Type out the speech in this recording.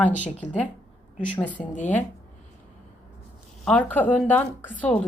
Aynı şekilde düşmesin diye. Arka önden kısa olacak.